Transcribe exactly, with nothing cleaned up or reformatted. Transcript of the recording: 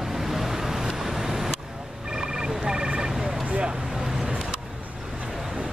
Yeah.